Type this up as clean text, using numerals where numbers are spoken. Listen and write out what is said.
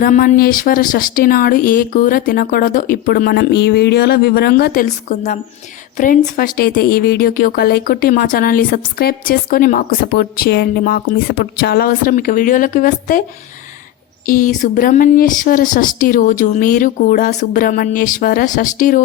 సుబ్రహ్మణ్యేశ్వర షష్ఠి నాడు ఏ కూర తినకూడదో ఇప్పుడు మనం ఈ వీడియోలో వివరంగా తెలుసుకుందాం. ఫ్రెండ్స్, ఫస్ట్ అయితే ఈ వీడియోకి ఒక లైక్ కొట్టి మా ఛానల్ని సబ్స్క్రైబ్ చేసుకొని మాకు సపోర్ట్ చేయండి. మాకు మీ సపోర్ట్ చాలా అవసరం. ఇక వీడియోలోకి వస్తే, ఈ సుబ్రహ్మణ్యేశ్వర షష్ఠి రోజు మీరు కూడా సుబ్రహ్మణ్యేశ్వర షష్ఠి రోజు.